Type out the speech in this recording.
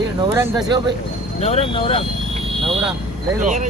નવરંગ થશે હો ભાઈ. નવરંગ, નવરંગ. નવરંગ લઈ લો.